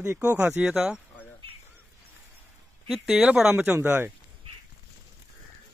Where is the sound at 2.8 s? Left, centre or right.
Centre.